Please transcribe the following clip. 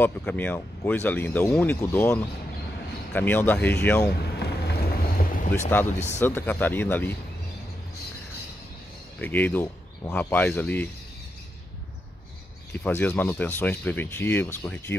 O caminhão, coisa linda, o único dono, caminhão da região do estado de Santa Catarina ali. Peguei do um rapaz ali que fazia as manutenções preventivas, corretivas.